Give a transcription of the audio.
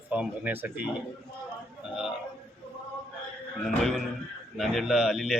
Form भरण्यासाठी मुंबईहून नांदेडला आलेले.